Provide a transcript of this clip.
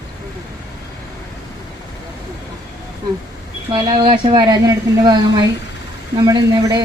ബാലാവകാശ വാരാചരണത്തിന്റെ ഭാഗമായി നമ്മൾ ഇന്നിവിടെ.